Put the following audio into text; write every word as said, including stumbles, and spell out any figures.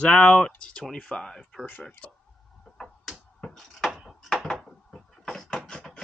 Out. T twenty-five, perfect.